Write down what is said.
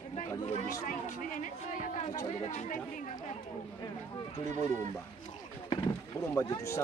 Mu Kaliro District, ekyalo bakiyita, tuli Bulumba. Bulumba gye.